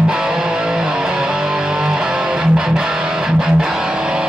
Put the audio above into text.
(no speech)